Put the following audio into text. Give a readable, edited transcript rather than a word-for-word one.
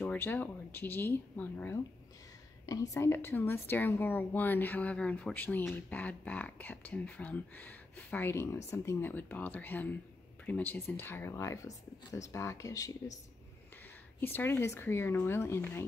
Georgia, or Gigi Monroe. And he signed up to enlist during World War I. However, unfortunately, a bad back kept him from fighting. It was something that would bother him pretty much his entire life, was those back issues. He started his career in oil in